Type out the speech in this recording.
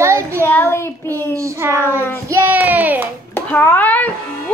Jelly Bean Challenge. Yay! Part